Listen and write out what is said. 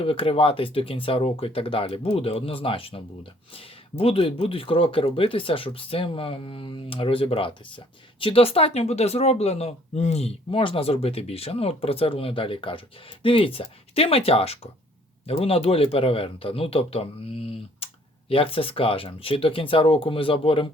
Викриватись до кінця року і так далі. Буде, однозначно буде. Будуть кроки робитися, щоб з цим розібратися. Чи достатньо буде зроблено? Ні. Можна зробити більше. Ну, от про це руни далі кажуть. Дивіться, йтиме тяжко. Руна долі перевернута. Ну, тобто, як це скажем, чи до кінця року ми заборемо